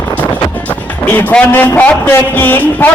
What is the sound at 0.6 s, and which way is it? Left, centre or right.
A man's voice, centre.